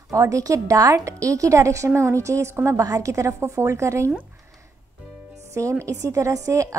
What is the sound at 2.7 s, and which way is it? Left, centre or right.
Speech, right.